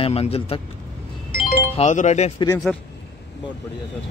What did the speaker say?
मंजिल तक। How the riding experience sir? बहुत बढ़िया सर।